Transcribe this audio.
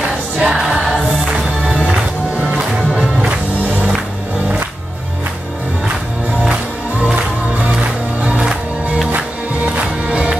Nasz czas.